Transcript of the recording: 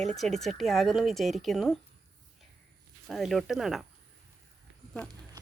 ചെടിച്ചട്ടി ആകുമെന്ന് വിചാരിക്കുന്നു. അപ്പം അതിലോട്ട് നടാം. അപ്പം.